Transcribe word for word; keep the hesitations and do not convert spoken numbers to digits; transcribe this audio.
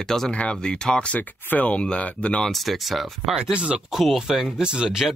It doesn't have the toxic film that the non-sticks have. All right, this is a cool thing. This is a jet.